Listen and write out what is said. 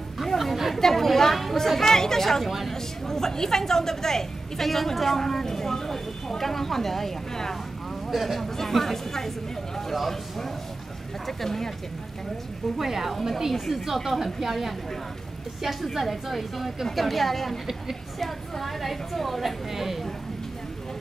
没有，再补啊！不是，它1个小时1分钟，对不对？1分钟。 1分钟啊，我刚刚换的而已啊。对啊。哦，他也是没有。啊，这个没有剪干净。不会啊，我们第一次做都很漂亮的，下次再来做一定会更漂亮。更漂亮。下次还来做嘞。哎。